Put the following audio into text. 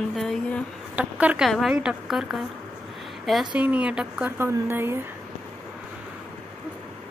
ये टक्कर का है भाई, टक्कर का है, ऐसे ही नहीं है, टक्कर का बंदा है ये।